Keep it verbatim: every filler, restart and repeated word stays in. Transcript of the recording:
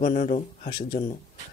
বানানো হাঁসের জন্য।